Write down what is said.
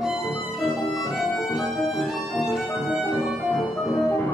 (no speech)